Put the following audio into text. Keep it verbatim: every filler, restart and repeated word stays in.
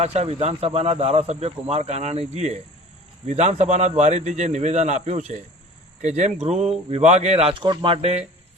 વરાછા વિધાનસભાના ધારાસભ્ય કુમાર કાનાણીજીએ વિધાનસભાના દ્વારેથી જે નિવેદન આપ્યું છે કે જેમ ગૃહ વિભાગે રાજકોટ માટે.